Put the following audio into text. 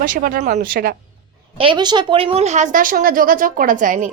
পাড়ার মানুষেরা। এই বিষয়ে পরিমল হাসদার সঙ্গে যোগাযোগ করা যায়নি।